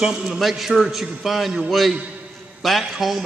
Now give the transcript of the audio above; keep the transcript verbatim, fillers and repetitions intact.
Something to make sure that you can find your way back home.